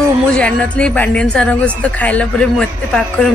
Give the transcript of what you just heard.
ମୁଁ ଜାଣିନଥିଲି ପାଣ୍ଡିଆନ ସାରଙ୍କ ସହିତ ଖାଇଲା ପରେ ମୁଁ ଏତେ ପାଖରୁ।